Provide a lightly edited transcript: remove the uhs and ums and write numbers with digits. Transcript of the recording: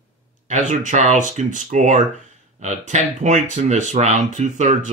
Ezzard Charles can score 10 points in this round, 2/3